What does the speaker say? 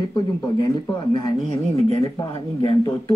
Depa jumpa geng depa. Nah, ni geng depa, ni geng tu.